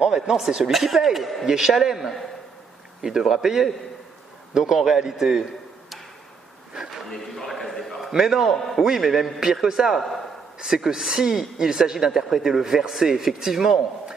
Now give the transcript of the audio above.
Maintenant, c'est celui qui paye. Yeshalem. Il devra payer. Donc en réalité... On est toujours à la case départ. Mais non, oui, mais même pire que ça. C'est que si il s'agit d'interpréter le verset, effectivement,